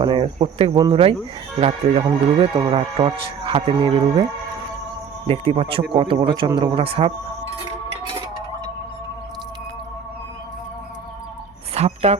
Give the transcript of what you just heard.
মানে প্রত্যেক বন্ধুরাই রাত্রে যখন বেরোবে তোমরা টর্চ হাতে নিয়ে বেরোবে। দেখতেই পাচ্ছ কত বড় চন্দ্রবোড়া সাপ। সাপটা।